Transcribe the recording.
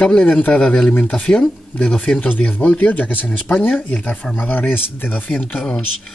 Cable de entrada de alimentación de 210 voltios, ya que es en España, y el transformador es de 200